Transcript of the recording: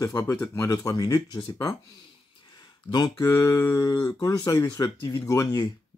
Ça fera peut-être moins de 3 minutes, je sais pas. Donc, quand je suis arrivé sur le petit vide-grenier.